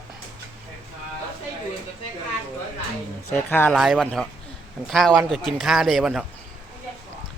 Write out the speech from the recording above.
ใส่ข่าหลายวันเถาะ คันข่าอ่อนก็กินข่าได้วันเถาะ